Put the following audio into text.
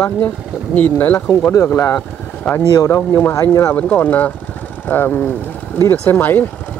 Bác nhé, nhìn đấy là không có được là nhiều đâu, nhưng mà anh là vẫn còn đi được xe máy này.